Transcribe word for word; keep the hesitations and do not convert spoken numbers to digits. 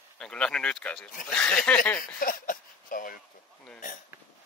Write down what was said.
En kyllä nähnyt nytkään siis, mutta. Sama juttu. Niin.